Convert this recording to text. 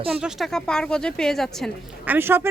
50 টাকা পার গজে পেয়ে যাচ্ছেন। আমি শপের।